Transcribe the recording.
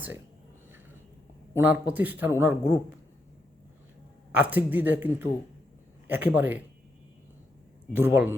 ওনার প্রতিষ্ঠান, ওনার গ্রুপ আর্থিক দিকে কিন্তু একেবারে দুর্বল।